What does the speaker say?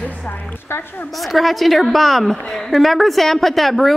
Scratching her butt. Scratching her bum. Remember Sam put that broom